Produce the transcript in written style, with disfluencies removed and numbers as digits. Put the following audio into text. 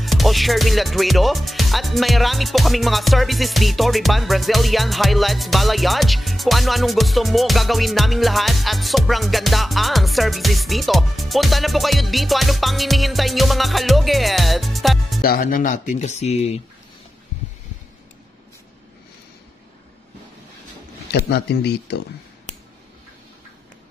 O Sherwin Ladrido. At marami po kaming mga services dito, Ribbon, Brazilian, Highlights, Balayage. Kung ano-anong gusto mo, gagawin namin lahat at sobrang ganda ang services dito. Punta na po kayo dito. Ano pang hinihintay nyo, mga kalugit? Dahan na natin kasi cut natin dito.